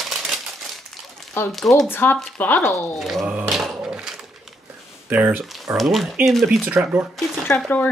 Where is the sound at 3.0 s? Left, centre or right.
Centre.